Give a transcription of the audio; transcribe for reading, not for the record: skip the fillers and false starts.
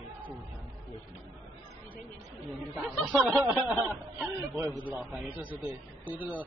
4、5天。为什么呢？以前年轻。年纪大了，我也不知道，反正就是对这个。